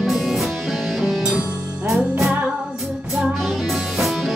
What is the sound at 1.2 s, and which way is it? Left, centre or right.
Music, centre.